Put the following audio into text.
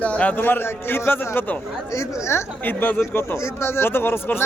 হ্যাঁ, তোমার ঈদ বাজেট কত? ঈদ বাজেট কত? কত খরচ করছো?